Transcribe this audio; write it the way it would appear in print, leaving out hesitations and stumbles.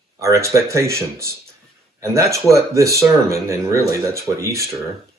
Our expectations. And that's what this sermon, and really that's what Easter